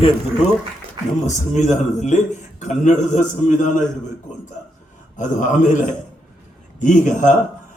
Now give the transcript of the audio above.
ಹೇಳಿದ್ರು, ನಮ್ಮ ಸಂವಿಧಾನದಲ್ಲಿ ಕನ್ನಡದ ಸಂವಿಧಾನ ಇರಬೇಕು ಅಂತ. ಅದು ಆಮೇಲೆ. ಈಗ.